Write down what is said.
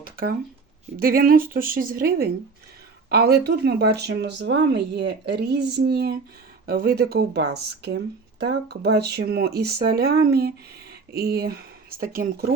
96 гривень. Але тут ми бачимо з вами є різні види ковбаски. Так, бачимо і салямі, і з таким кругом.